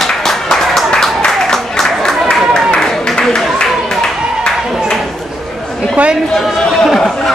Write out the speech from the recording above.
E quello?